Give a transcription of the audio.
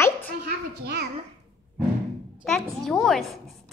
I have a gem. That's yours.